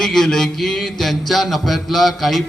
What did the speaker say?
गेले की त्यांच्या नफ्यातला काही.